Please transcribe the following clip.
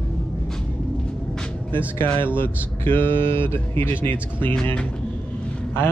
This guy looks good. He just needs cleaning. I